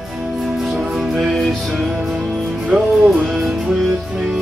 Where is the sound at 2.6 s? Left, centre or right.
Right.